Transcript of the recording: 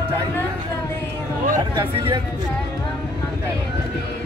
अरे।